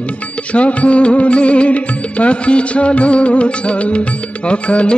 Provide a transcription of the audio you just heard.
স্বপনের আখি ছলো ছল অকালে।